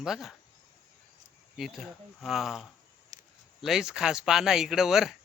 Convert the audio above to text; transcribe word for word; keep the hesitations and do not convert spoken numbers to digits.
बघा इथं. हा, लईच खास पाना इकडं वर.